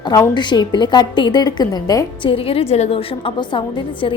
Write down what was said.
Round ഷേപ്പിൽ cut ചെയ്തെടുക്കുന്നുണ്ട്. ചെറിയൊരു ജലദോഷം, അപ്പോൾ സൗണ്ടിന് ചെറിയ